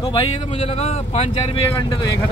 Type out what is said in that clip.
तो भाई ये तो मुझे लगा 5-4 रुपये का अंडे तो एक।